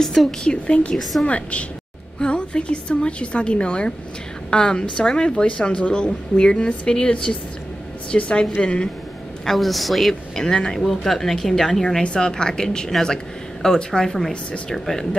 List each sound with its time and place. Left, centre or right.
0.0 s speech: centre
0.4 s a woman's voice: centre
9.5 s speech: centre